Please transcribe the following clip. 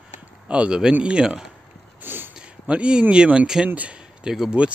Also, wenn ihr mal irgendjemand kennt, der Geburtstag